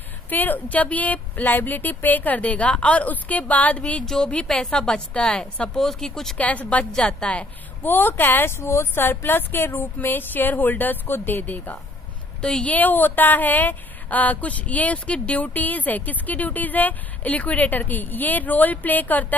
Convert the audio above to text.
फिर जब ये लाइबिलिटी पे कर देगा और उसके बाद भी जो भी पैसा बचता है, सपोज कि कुछ कैश बच जाता है, वो कैश वो सरप्लस के रूप में शेयर होल्डर्स को दे देगा। तो ये होता है कुछ, ये उसकी ड्यूटीज है। किसकी ड्यूटीज है? लिक्विडेटर की। ये रोल प्ले करता।